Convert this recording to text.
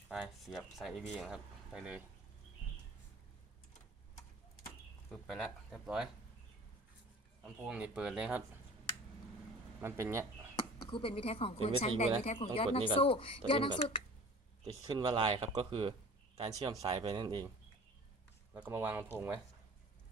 ไปเสียบสาย AV นะครับ ไปเลย ปึ๊บไปแล้วเรียบร้อย ลำโพงนี่เปิดเลยครับ มันเป็นเงี้ย คู่เป็นมิตรแท้ของ เป็น คนช้างแดง วิทยุนะ มิตรแท้ของ ต้องยอดกดนี่ก่อน นักสู้ ตัว N ก่อน ยอดนักสู้ จะขึ้นว่าลายครับก็คือการเชื่อมสายไปนั่นเอง แล้วก็มาวางลำโพงไว้